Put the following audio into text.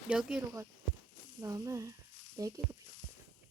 여기로 간 다음에 4개가 필요해.